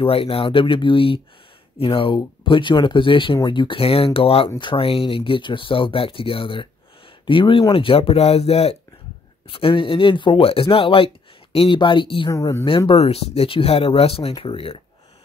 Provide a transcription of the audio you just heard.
Right now, WWE, you know, put you in a position where you can go out and train and get yourself back together. Do you really want to jeopardize that? And then for what? It's not like anybody even remembers that you had a wrestling career.